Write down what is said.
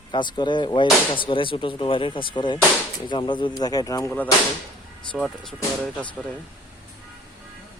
কাজ করে, ওয়াইরের কাজ করে, ছোটো ছোটো ওয়াইরের কাজ করে। এই যে আমরা যদি দেখাই, ড্রামগুলো দেখাই, ছোটো ওয়ারের কাজ করে।